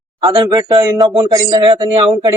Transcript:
ಅದನ್ ಬಿಟ್ಟು ಇನ್ನೊಬ್ಬನ್ ಕಡೆಯಿಂದ ಹೇಳ್ತಾನಿ, ಅವನ್ ಕಡೆ.